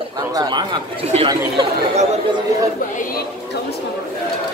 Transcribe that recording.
Kurang semangat, pirang ini. Baik, kamu semangat.